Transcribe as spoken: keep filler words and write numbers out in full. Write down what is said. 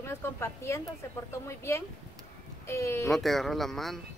Estuvimos compartiendo, se portó muy bien. Eh, No te agarró la mano.